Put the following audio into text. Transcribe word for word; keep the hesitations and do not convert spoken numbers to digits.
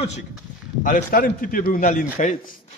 Kluczyk. Ale w starym typie był na linkę.